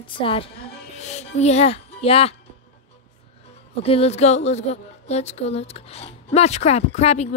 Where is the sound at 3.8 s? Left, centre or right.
Left.